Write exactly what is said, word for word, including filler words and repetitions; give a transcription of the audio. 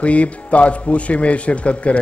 तकरीब ताजपोशी में शिरकत करेंगे।